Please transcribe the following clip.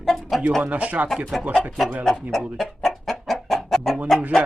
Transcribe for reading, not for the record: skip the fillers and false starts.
Його нащадки також такі велетні будуть. Бо вони вже.